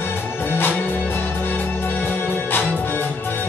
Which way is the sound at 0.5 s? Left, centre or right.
Left.